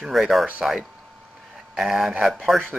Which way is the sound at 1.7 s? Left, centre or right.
Centre.